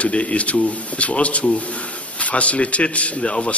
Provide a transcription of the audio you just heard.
Today is for us to facilitate the oversight.